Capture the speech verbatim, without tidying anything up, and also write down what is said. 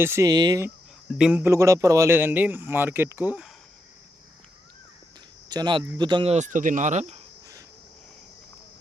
వచ్చేసి డింపులు కూడా పర్వాలేదండి. మార్కెట్కు చాలా అద్భుతంగా వస్తుంది నార.